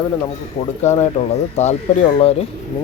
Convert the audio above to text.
നമുക്ക് കൊടുക്കാനായിട്ടുള്ളത്. താല്പര്യമുള്ളവർ.